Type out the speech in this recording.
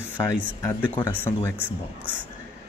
Faz a decoração do Xbox.